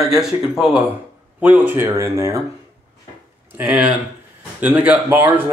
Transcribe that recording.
I guess you could pull a wheelchair in there. And then they got bars.